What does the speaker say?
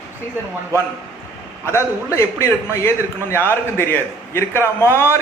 Season 1. 1. அதாவது உள்ளே எப்படி இருக்கணும் ஏது இருக்கணும்னு யாருக்கும் தெரியாது. இருக்கிற மாதிரி.